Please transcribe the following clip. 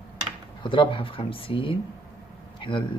هضربها في 50. إحنا.